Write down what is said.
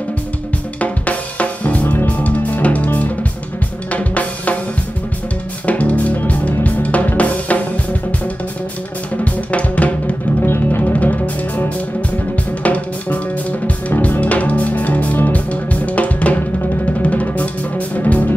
(no speech)